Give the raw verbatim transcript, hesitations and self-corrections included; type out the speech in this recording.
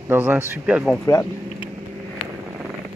Dans un super gonflable.